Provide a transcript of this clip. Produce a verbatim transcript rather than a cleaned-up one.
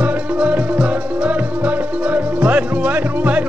Waheguru Waheguru.